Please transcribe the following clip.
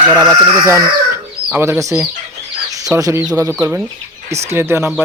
যারা বাচ্চা নিতে চান আমাদের কাছে সরাসরি যোগাযোগ করবেন স্ক্রিনে দেওয়া নাম্বার।